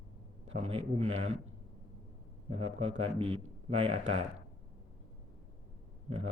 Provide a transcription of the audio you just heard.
ทำให้อุ้มน้ำ นะครับ ก็การบีบไล่อากาศ นะครับ